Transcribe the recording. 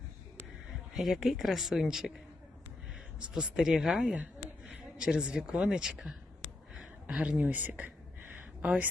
Який красунчик спостерігає через віконечко гарнюсік. А ось.